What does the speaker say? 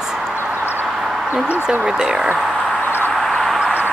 And he's over there.